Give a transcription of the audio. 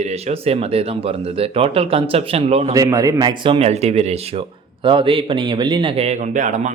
Ratio same அதே தான் பிறந்தது. Total consumption loan அதே மாதிரி maximum LTV ratio. அதாவது இப்போ நீங்கள் வெள்ளி நகையை கொண்டு போய் அடமானம்.